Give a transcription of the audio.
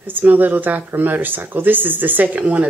That's my little diaper motorcycle. This is the second one of